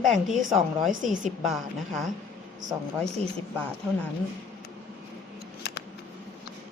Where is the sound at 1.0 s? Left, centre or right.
Right.